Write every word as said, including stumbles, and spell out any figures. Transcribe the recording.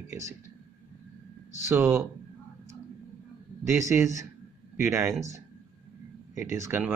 Acid. So this is purines. It is converted.